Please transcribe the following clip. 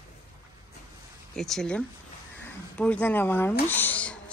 Geçelim. Burada ne varmış?